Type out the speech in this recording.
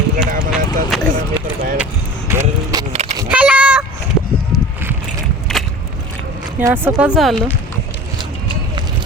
उलट आम्हाला आता आम्ही तर बाहेर. हे असं का झालं?